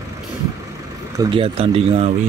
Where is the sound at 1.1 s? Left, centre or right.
Centre.